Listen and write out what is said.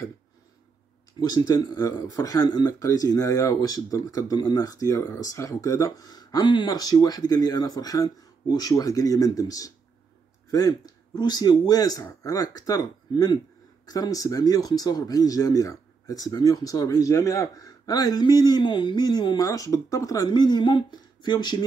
واش انت فرحان انك قريتي هنايا؟ واش كتظن انه اختيار صحيح وكذا؟ عمر شي واحد قال لي أنا فرحان وشي واحد قال لي ما ندمتش، فاهم؟ روسيا واسعة، راه أكثر من 745 جامعه. هاد 745 جامعه راه ال minimum، ما عرفتش بالضبط، راه ال minimum فيهم شي.